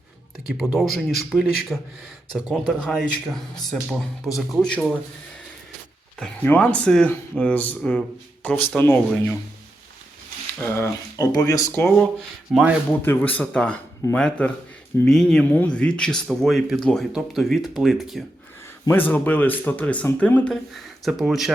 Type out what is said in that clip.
Такі подовжені, шпилечка, це контргаєчка, все позакручували. Так, нюанси про встановленню. Обов'язково має бути висота метр мінімум від чистової підлоги, тобто від плитки. Ми зробили 103 см, це виходить.